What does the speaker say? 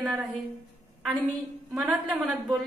येणार आहे. आणि मी मनातल्या मनात बोलले.